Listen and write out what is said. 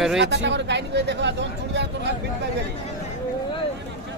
রয়েছি।